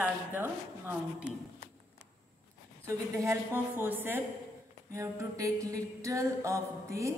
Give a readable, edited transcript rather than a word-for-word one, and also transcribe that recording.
Start the mounting. So with the help of forceps, we have to take little of the